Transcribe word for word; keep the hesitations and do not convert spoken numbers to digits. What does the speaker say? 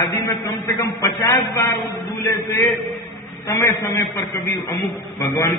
शादी में कम से कम पचास बार उस दूल्हे से समय समय पर कभी अमुक भगवान।